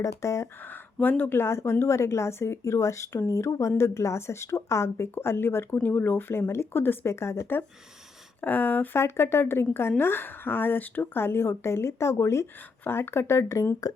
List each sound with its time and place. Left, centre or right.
0.0 s speech: left
1.0 s speech: left
5.1 s speech: left
8.4 s speech: left
9.0 s speech: left